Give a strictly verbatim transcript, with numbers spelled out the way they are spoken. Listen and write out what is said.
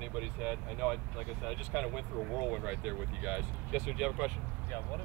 Anybody's head? I know, I, like I said, I just kind of went through a whirlwind right there with you guys. Yes, sir, do you have a question? Yeah, what